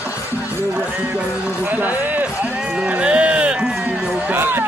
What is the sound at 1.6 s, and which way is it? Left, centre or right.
Speech, right.